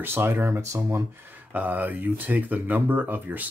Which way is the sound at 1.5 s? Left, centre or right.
Right.